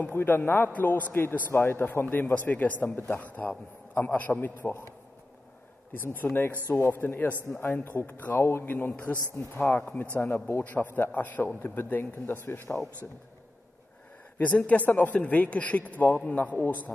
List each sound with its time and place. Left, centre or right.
0.1 s a man's voice: left
5.9 s a man's voice: left
8.4 s a man's voice: left
8.9 s a man's voice: left
9.4 s a man's voice: left
9.7 s a man's voice: left
14.4 s a man's voice: left